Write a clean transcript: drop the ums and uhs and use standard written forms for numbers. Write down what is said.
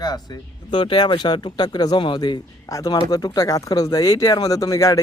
আছে। তো টাকা পয়সা টুকটাক করে জমাও দিই, আর তোমার তো টুকটাক হাত খরচ দেয়, এই টাকার মধ্যে তুমি গাড়ি।